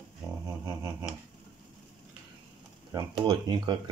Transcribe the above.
Ага. Прям плотненько.